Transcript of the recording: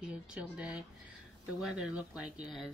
Be a chill day. The weather looked like it has.